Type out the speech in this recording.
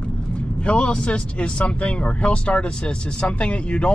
Hill assist is something, or hill start assist is something that you don't